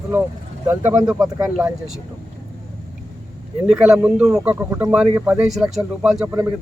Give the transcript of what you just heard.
లో దళిత బంధు పథకాన్ని లాంచ్ చేసిండ్రు. ఎన్నికల ముందు ఒక్కొక్క కుటుంబానికి 15 లక్షల రూపాయలు చొప్పున మీకు.